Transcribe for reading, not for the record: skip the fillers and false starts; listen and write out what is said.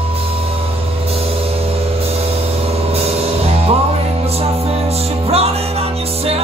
Boring and selfish, you brought it on yourself.